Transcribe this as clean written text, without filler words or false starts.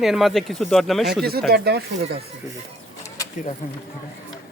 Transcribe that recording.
এর মাঝে কিছু দরদামের সুযোগ হ্যাঁ, কিছু থাকবে। দরদামের সুযোগ আছে। কিরকম।